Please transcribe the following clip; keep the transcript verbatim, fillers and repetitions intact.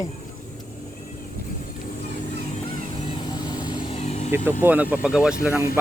Ito po, nagpapagawa sila ng